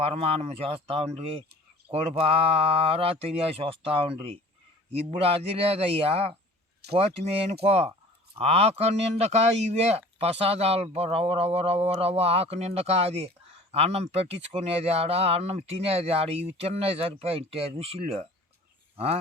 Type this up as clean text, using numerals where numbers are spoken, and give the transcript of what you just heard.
పరమాన్నం చేస్తూ ఉండ్రి, కొడుపారా తినేసి వస్తూ ఉండ్రి. ఇప్పుడు అది లేదయ్యా. పోతే అనుకో ఆక నిండక ఇవే ప్రసాదాలు రవ్వ రవ్వ రవ్వ రవ్వ ఆకు నిండక అది అన్నం పెట్టించుకునేది ఆడ, అన్నం తినేది ఆడ. ఇవి తిన్నే సరిపోయింటే ఋషులు.